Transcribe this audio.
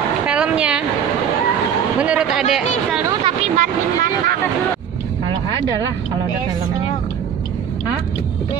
Filmnya menurut Ade? Seru tapi banting-banting. Kalau ada lah, kalau ada filmnya. Hah?